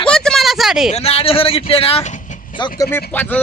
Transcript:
Coach मला साडी. त्यांना 2,500 घेतली ना, चक्क मी 5,000.